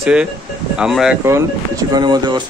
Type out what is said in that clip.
আমরা এখন কিছুক্ষণের মধ্যে।